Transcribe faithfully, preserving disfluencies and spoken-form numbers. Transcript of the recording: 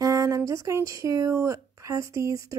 And I'm just going to press these three.